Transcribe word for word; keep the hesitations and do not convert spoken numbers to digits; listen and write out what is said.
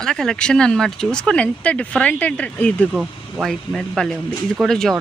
Collection అన్నమాట. చూసుకోండి ఎంత డిఫరెంట్ అంటే. ఇదిగో, వైట్ మీద భలే ఉంది. ఇది కూడా.